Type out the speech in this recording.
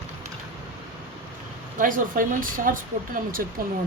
Guys, ஒரு 5 minutes charge போட்டு நம்ம செக் பண்ணுவோம்.